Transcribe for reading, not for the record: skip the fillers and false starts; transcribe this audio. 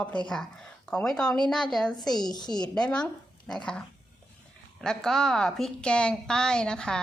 เลยค่ะ ของใบตองนี่น่าจะ4 ขีดได้มั้งนะคะ แล้วก็พริกแกงใต้นะคะ